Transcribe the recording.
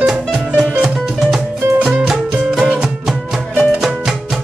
(no speech)